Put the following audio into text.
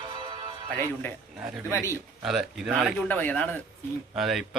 പഴയ ചൂണ്ടയാ. ഇത് മതി. അതെ, ഇത് നാടൻ ചൂണ്ട മതി, അതാണ് സീൻ. അതെ, ഇപ്പൊ.